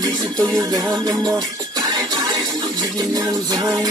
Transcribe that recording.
Easy for you.